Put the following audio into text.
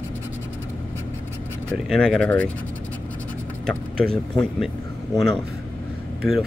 30, and I gotta hurry. Doctor's appointment. One off. Beautiful.